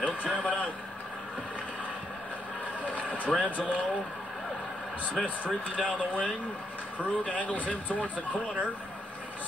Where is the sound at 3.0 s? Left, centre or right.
Right.